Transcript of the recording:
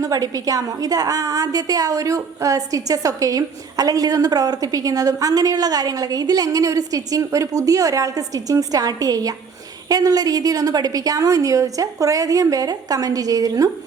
പഠിപ്പിക്കാമോ, ഇത് ആദ്യത്തെ ആ ഒരു സ്റ്റിച്ചസ് ഒക്കെയും അല്ലെങ്കിൽ ഇതൊന്ന് പ്രവർത്തിപ്പിക്കുന്നതും അങ്ങനെയുള്ള കാര്യങ്ങളൊക്കെ, ഇതിലെങ്ങനെ ഒരു സ്റ്റിച്ചിങ് ഒരു പുതിയ ഒരാൾക്ക് സ്റ്റിച്ചിങ് സ്റ്റാർട്ട് ചെയ്യാം എന്നുള്ള രീതിയിലൊന്ന് പഠിപ്പിക്കാമോ എന്ന് ചോദിച്ച് കുറേയധികം പേര് കമൻറ്റ് ചെയ്തിരുന്നു.